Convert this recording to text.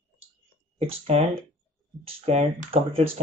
It scanned, completed.